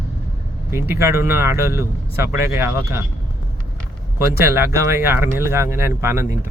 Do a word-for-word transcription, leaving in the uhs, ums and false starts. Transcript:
ఇంటికాడ ఉన్న ఆడోళ్ళు సపడేక యావక కొంచెం లగ్గం అయ్యి ఆరు నెలలు కాగానే అని పానం తింటారు.